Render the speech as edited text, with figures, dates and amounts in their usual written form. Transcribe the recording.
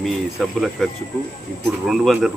మీ సబ్బుల ఖర్చుకు ఇప్పుడు 200.